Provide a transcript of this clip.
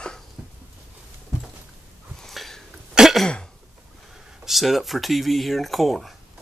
Set up for TV here in the corner.